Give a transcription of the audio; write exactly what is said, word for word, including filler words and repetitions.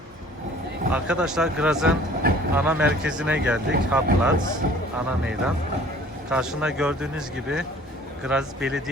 Arkadaşlar, Graz'ın ana merkezine geldik. Hauptplatz, ana meydan. Karşında gördüğünüz gibi Graz Belediye.